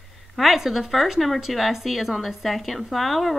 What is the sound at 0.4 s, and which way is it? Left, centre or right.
Speech, centre.